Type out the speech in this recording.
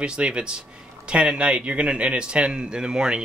Obviously, if it's 10 at night, and it's 10 in the morning,